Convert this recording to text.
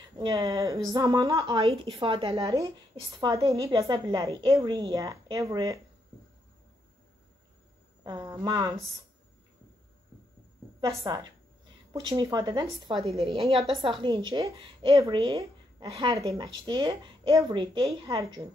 Zamana aid ifadələri istifadə eləyib yaza bilərik. Every year, every month və s. Bu kimi ifadədən istifadə edirik. Yəni yadda saxlayın ki, every hər deməkdir. Every day hər gün.